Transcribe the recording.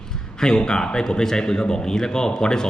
ให้โอกาสได้ผมได้ใช้ปืนกระบอกนี้ แล้วก็พอได้สอบ